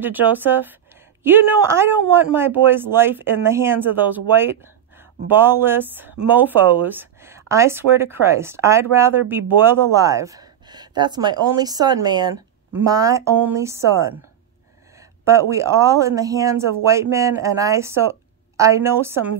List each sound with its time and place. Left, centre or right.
0.0 s speech: centre